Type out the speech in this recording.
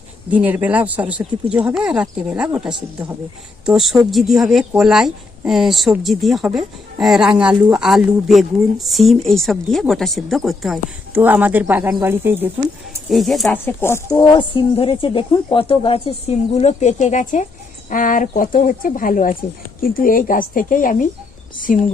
দিনের বেলা সরস্বতী পুজো হবে আর রাত্রেবেলা গোটা সিদ্ধ হবে। তো সবজি দিয়ে হবে, কলাই সবজি দিয়ে হবে, রাঙালু, আলু, বেগুন, সিম এইসব দিয়ে গোটা সিদ্ধ করতে হয়। তো আমাদের বাগান বাড়িতেই দেখুন, এই যে গাছে কত সিম ধরেছে, দেখুন কত গাছে সিমগুলো পেকে গেছে আর কত হচ্ছে ভালো আছে। কিন্তু এই গাছ থেকেই আমি সিম।